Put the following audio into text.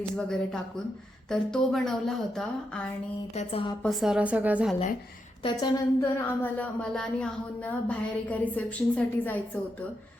वगैरे टाकून, तर तो बनवला होता आणि त्याचा हा पसारा सगळा झाला आहे. त्याच्यानंतर मला आणि आहोंना बाहेर एका रिसेप्शनसाठी जायचं होतं.